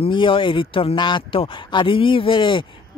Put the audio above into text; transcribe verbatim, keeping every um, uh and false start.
Mio è ritornato a rivivere.